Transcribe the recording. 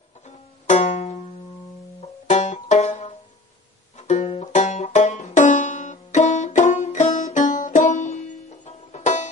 (no speech)